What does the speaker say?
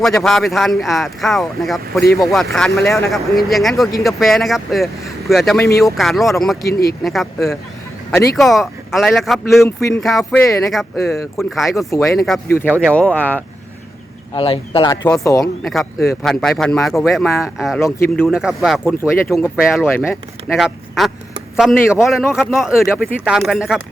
ว่าจะพาไปทานข้าวนะครับ พอดีบอกว่าทานมาแล้วนะครับ อย่างนั้นก็กินกาแฟนะครับเออเผื่อจะไม่มีโอกาสรอดออกมากินอีกนะครับเออ อันนี้ก็อะไรละครับ ลืมฟินคาเฟ่นะครับเออคนขายก็สวยนะครับ อยู่แถวแถว อะไรตลาดชอสองนะครับเออผ่านไปผ่านมาก็แวะมาลองชิมดูนะครับ ว่าคนสวยจะชงกาแฟอร่อยไหมนะครับอ่ะซ้ำนี่ก็พอแล้วเนาะครับเนาะเออเดี๋ยวไปติดตามกันนะครับ